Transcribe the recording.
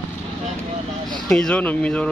ይዞ ነው የሚዞረው።